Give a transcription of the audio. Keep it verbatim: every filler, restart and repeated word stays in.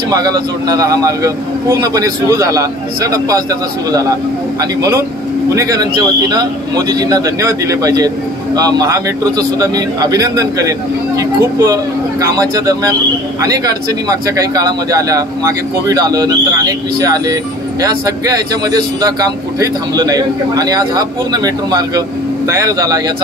भागाला जोडणारा हा मार्ग पूर्णपणे सुरू झाला. तिसरा टप्पा आज त्याचा सुरू झाला आणि म्हणून पुणेकरांच्या वतीनं मोदीजींना धन्यवाद दिले पाहिजेत. महामेट्रोचं सुद्धा मी अभिनंदन करेन की खूप कामाच्या दरम्यान अनेक अडचणी मागच्या काही काळामध्ये आल्या. मागे कोविड आलं, नंतर अनेक विषय आले, या सगळ्या ह्याच्यामध्ये सुद्धा काम कुठेही थांबलं नाही आणि आज हा पूर्ण मेट्रो मार्ग तयार झाला. याचा.